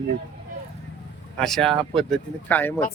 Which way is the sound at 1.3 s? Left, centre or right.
Centre.